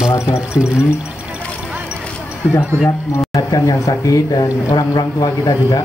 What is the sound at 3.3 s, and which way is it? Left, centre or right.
Speech, left.